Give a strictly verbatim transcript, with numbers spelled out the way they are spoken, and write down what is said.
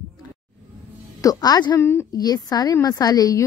तो आज हम ये सारे मसाले यूज।